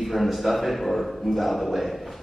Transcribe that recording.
For him to stuff it or move out of the way.